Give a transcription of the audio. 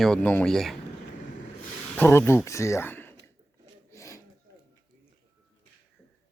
Одному є продукція.